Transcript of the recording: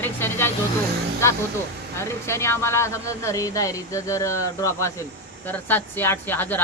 रिक्षाने जायचो होतो, जात होतो आणि रिक्षाने आम्हाला समजा नरी डायरीचं जर ड्रॉप असेल तर 700, 800, 1000.